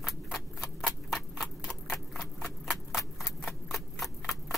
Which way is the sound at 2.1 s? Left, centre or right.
Centre.